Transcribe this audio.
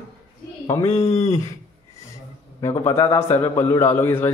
Mummy मेरे को पता था आप सर पे पल्लू डालोगे, इस वजह।